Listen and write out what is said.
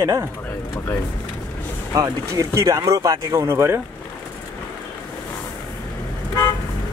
हैन? कि राम्रो पाकेको हुनु पर्यो।